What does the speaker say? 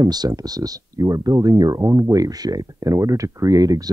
Synthesis, you are building your own waveshape in order to create